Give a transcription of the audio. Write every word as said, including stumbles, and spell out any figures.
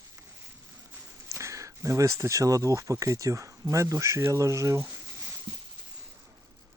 Не вистачило двох пакетів меду, що я ложив.